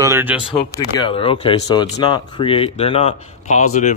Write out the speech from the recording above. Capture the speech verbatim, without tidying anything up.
So they're just hooked together. Okay, so it's not create, they're not positive.